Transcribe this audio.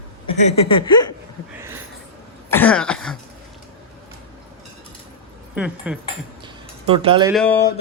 રોટલા લઈ લો.